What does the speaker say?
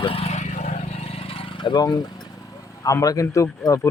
এবং আমরা কিন্তু।